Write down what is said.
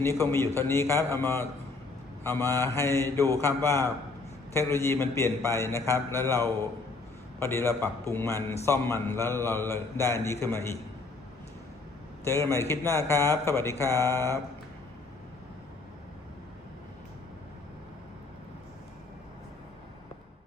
นี้คงมีอยู่เท่านี้ครับ เอามาให้ดูครับว่าเทคโนโลยีมันเปลี่ยนไปนะครับ แล้วเรา พอดีเราปรับปรุงมันซ่อมมันแล้วเราได้อันนี้ขึ้นมาอีก เจอกันใหม่คลิปหน้าครับ สวัสดีครับ